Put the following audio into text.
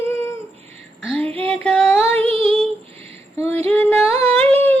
അഴകായി ഒരു നാളിൽ.